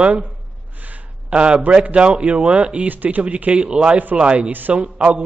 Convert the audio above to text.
Breakdown Year One e State of Decay Lifeline. São alguns.